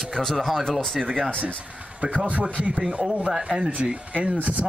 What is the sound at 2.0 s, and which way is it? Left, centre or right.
Speech, right.